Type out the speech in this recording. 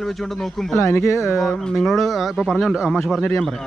വെച്ചുകൊണ്ട് നോക്കുമ്പോൾ അല്ല, എനിക്ക് നിങ്ങളോട് ഇപ്പോൾ പറഞ്ഞോണ്ട് മാഷ് പറഞ്ഞിട്ട് ഞാൻ പറയാം.